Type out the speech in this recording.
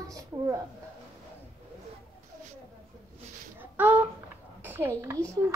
Rub. Okay, you can.